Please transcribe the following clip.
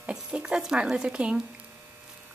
I think that's Martin Luther King.